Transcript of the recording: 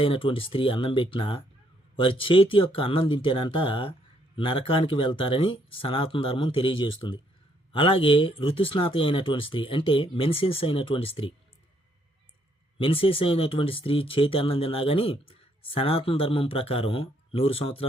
అయినటువంటి స్త్రీ అన్నం పెట్టినా వారి చేతి యొక్క అన్నం తింటేనంట నరకానికి వెళ్తారని సనాతన ధర్మం తెలియజేస్తుంది. అలాగే ఋతుస్నాత అయినటువంటి స్త్రీ అంటే మెన్సెస్ అయినటువంటి స్త్రీ, మెన్సెస్ అయినటువంటి స్త్రీ చేతి అన్నం తిన్నా కానీ సనాతన ధర్మం ప్రకారం 100 సంవత్సరాలు.